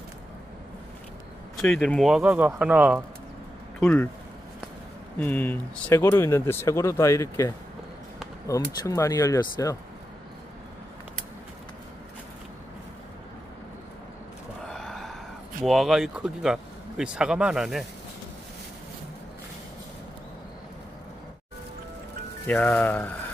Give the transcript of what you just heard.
저희들 무화과가 하나, 둘, 세 그루 있는데 세 그루 다 이렇게 엄청 많이 열렸어요. 와, 무화과 이 크기가 거의 사과만 하네. 야.